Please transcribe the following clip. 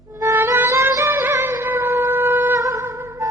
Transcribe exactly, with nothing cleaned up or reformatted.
La la la la la.